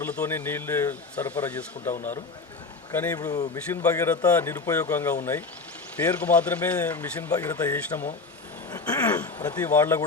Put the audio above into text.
నీళ్లు సరఫరా చేసుకుంటా ఉన్నారు. కానీ ఇప్పుడు మిషన్ భగీరథ నిరుపయోగంగా ఉన్నాయి. పేరుకు మాత్రమే మిషన్ భగీరథ చేసినాము. ప్రతి వాళ్ళ.